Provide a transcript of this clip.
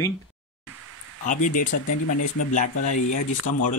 आप ये देख सकते हैं कि मैंने इसमें ब्लैक वाला लिया है जिसका मॉडल।